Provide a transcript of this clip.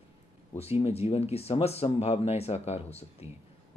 उसी में जीवन की समस्त संभावनाएं साकार हो सकती हैं।